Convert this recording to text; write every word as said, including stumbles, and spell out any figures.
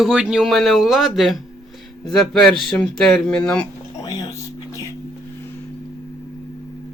Сьогодні у мене у Лади за першим терміном. Ой, господи.